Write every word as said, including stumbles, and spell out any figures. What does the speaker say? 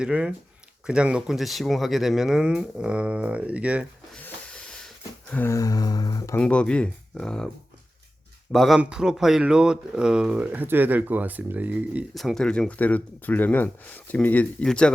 를 그냥 놓고 이제 시공하게 되면은 어, 이게 어, 방법이 어, 마감 프로파일로 어, 해줘야 될 것 같습니다. 이, 이 상태를 지금 그대로 두려면 지금 이게 일자가.